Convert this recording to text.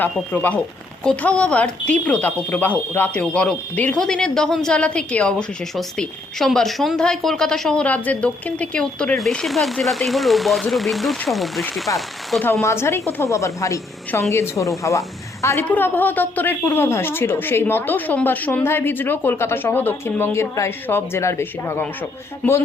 তাপপ্রবাহ, কোথাও আবার তীব্র তাপপ্রবাহ, রাতেও গরম। দীর্ঘদিনের দহন জ্বালা থেকে অবশেষে স্বস্তি। সোমবার সন্ধ্যায় কলকাতা সহ রাজ্যের দক্ষিণ থেকে উত্তরের বেশিরভাগ জেলাতেই হলো বজ্র বিদ্যুৎ সহ বৃষ্টিপাত। কোথাও মাঝারি, কোথাও আবার ভারী, সঙ্গে ঝোড়ো হাওয়া। আলিপুর আবহাওয়া দপ্তরের পূর্বাভাস ছিল, সেই মতো সোমবার সন্ধ্যায় ভিজল কলকাতা সহ দক্ষিণবঙ্গের প্রায় সব জেলার বেশিরভাগ অংশ।